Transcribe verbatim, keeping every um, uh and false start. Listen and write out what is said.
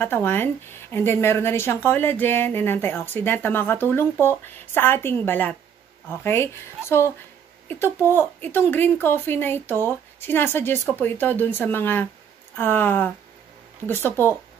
Katawan. And then, meron na rin siyang collagen and antioxidant na makatulong po sa ating balat. Okay? So, ito po, itong green coffee na ito, sinasuggest ko po ito dun sa mga uh, gusto po.